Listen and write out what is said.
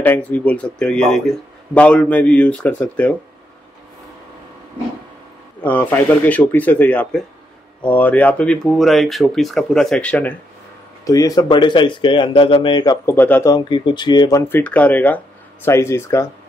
Tanks भी बोल सकते हो। ये देखिए बाउल में भी यूज़ कर सकते हो। फाइबर के शोपीसेस है यहाँ पे, और यहाँ पे भी पूरा एक शोपीस का पूरा सेक्शन है। तो ये सब बड़े साइज़ के है। अंदाज़ा मैं एक आपको बताता हूँ कि कुछ ये 1 फीट का रहेगा साइज़ इसका।